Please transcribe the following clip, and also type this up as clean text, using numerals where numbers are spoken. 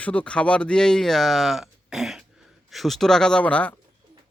শুধু খাবার দিয়েই সুস্থ রাখা যাবে না।